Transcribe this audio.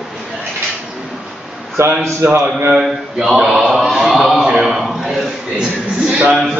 34号应该有新同学嘛？34。